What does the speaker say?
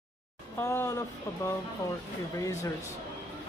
All of above are erasers.